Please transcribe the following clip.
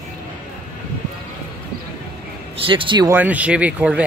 61 Chevy Corvette.